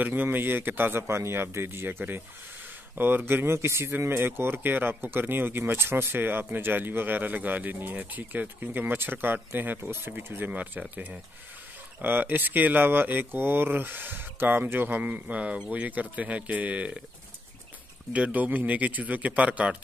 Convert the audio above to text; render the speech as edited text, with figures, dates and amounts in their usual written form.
गर्मियों में ये कि ताज़ा पानी आप दे दिया करें। और गर्मियों की सीज़न में एक और केयर आपको करनी होगी, मच्छरों से आपने जाली वगैरह लगा लेनी है, ठीक है, क्योंकि मच्छर काटते हैं तो उससे भी चूज़े मर जाते हैं। इसके अलावा एक और काम जो हम वो ये करते हैं कि 1.5-2 महीने के चूज़ों के पर काटते।